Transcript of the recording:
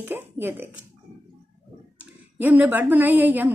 ठीक है, ये देखें, ये हमने बड बनाई है, ये हमने।